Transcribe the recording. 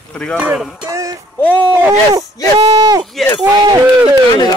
Srikanth പറഞ്ഞു.